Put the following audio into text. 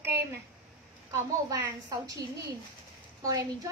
Kem này. Có màu vàng 69.000. Màu này mình chốt.